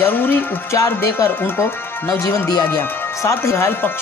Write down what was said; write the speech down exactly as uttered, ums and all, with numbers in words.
जरूरी उपचार देकर उनको नवजीवन दिया गया। साथ ही घायल पक्षी।